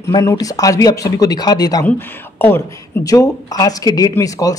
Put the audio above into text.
मैं नोटिस आज भी आप सभी को दिखा देता हूं। और जो आज के डेट में इस कॉल